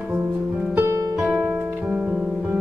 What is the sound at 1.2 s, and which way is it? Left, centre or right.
Music, centre.